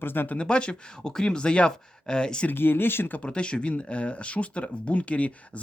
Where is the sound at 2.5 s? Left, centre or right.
Left.